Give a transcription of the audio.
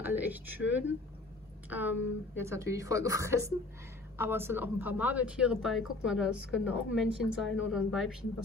Alle echt schön. Jetzt natürlich voll gefressen. Aber es sind auch ein paar Marbeltiere bei. Guck mal, das könnte auch ein Männchen sein oder ein Weibchen. Was